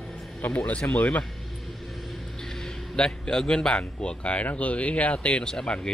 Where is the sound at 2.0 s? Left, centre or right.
Centre.